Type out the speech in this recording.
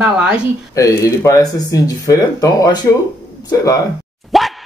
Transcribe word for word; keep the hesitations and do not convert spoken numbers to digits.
Embalagem. É, ele parece assim, diferentão. Eu acho que eu, sei lá. What?